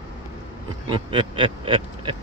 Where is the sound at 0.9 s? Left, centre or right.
Centre.